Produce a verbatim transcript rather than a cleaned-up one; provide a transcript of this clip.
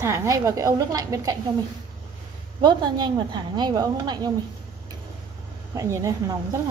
Thả ngay vào cái âu nước lạnh bên cạnh cho mình. Vớt ra nhanh và thả ngay vào âu nước lạnh cho mình. Bạn nhìn này, nóng rất là.